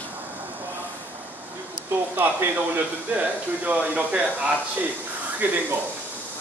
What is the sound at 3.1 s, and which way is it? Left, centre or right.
Speech, right.